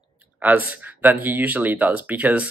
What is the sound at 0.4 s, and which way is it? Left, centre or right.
Speech, right.